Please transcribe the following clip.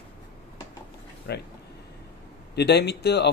Right. The diameter of